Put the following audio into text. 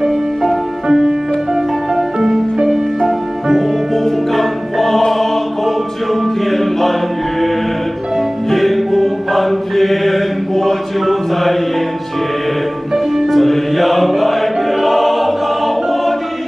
我不敢夸口九天揽月，也不盼天国就在眼前。怎样来表达我的？